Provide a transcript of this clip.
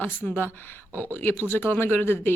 Aslında o yapılacak alana göre de değişiyor.